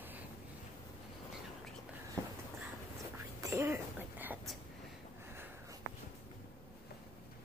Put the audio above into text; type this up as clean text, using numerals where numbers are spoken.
Then I'll just put it like that, right there, like that.